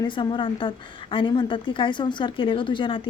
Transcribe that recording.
समोर आणतात आणि म्हणतात की काय संस्कार केले ग तुझ्या नाती.